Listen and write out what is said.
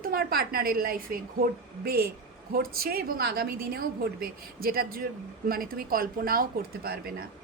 তোমার পার্টনারের লাইফে ঘটবে, ঘটছে এবং আগামী দিনেও ঘটবে, যেটা মানে তুমি কল্পনাও করতে পারবে না।